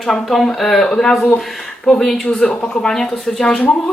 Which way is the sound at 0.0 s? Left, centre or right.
Centre.